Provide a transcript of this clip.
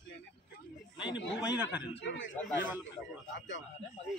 नहीं, वो वहीं रखा है, ये वाला।